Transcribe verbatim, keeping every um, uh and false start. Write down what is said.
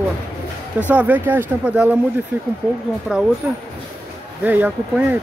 Você só vê que a estampa dela modifica um pouco de uma para outra. Vê aí, acompanha aí.